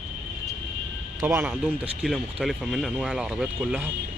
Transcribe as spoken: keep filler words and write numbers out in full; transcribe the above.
طبعا عندهم تشكيلة مختلفة من أنواع العربيات كلها.